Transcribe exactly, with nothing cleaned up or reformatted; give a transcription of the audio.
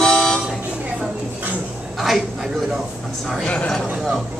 I, I really don't. I'm sorry. I don't know.